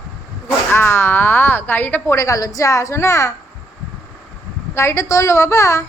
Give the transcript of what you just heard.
গাড়িটা পড়ে গেল, যা শোনা গাড়িটা তোলো বাবা।